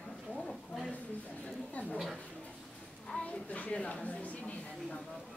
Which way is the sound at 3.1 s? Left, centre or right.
Left.